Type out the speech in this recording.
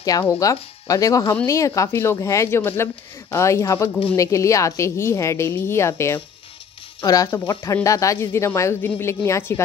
क्या होगा। और देखो हम नहीं है, काफ़ी लोग हैं जो मतलब यहाँ पर घूमने के लिए आते ही हैं, डेली ही आते हैं। और आज तो बहुत ठंडा था जिस दिन हम आए उस दिन भी, लेकिन यहाँ अच्छी।